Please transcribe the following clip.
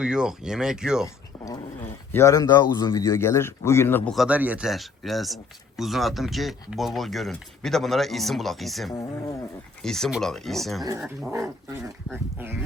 Yok, yemek yok. Yarın daha uzun video gelir. Bugünlük bu kadar yeter. Biraz uzun attım ki bol bol görün. Bir de bunlara isim bulak, isim. İsim bulak, isim.